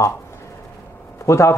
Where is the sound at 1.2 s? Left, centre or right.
Left.